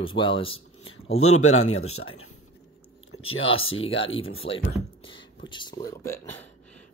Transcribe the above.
As well as a little bit on the other side, just so you got even flavor. Put just a little bit.